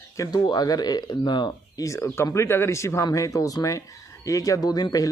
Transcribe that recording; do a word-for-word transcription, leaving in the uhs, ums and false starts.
किंतु अगर इस कंप्लीट अगर इसी फार्म है तो उसमें एक या दो दिन पहले।